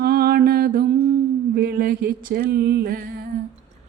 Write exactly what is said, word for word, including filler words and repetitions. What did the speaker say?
ஆனதும் விலகிச் செல்ல.